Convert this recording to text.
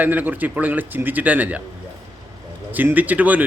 എന്നതിനെക്കുറിച്ച് ഇപ്പോൾ നിങ്ങൾ ചിന്തിച്ചിട്ട് തന്നെ ഇല്ല, ചിന്തിച്ചിട്ട് പോലും.